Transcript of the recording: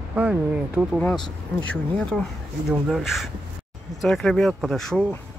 А нет, тут у нас ничего нету. Идем дальше. Итак, ребят, подошел.